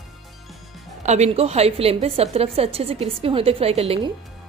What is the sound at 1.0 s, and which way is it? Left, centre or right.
A woman's voice, centre.